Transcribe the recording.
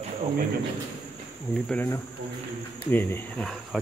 องค์นี้ไปแล้วเนาะ นี่อ่ะเขา